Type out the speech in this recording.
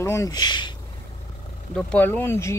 Lungi, după lungi.